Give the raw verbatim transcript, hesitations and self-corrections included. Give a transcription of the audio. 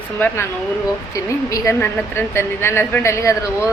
December ನಾನು ಊರಿಗೆ ಹೋಗ್ತೀನಿ. ಬೀಗ ನನ್ನ ಹತ್ರ ತಂದಿದ್ದೆ. ನನ್ನ ಹಸ್ಬೆಂಡ್ ಎಲ್ಲಿಗಾದ್ರೂ.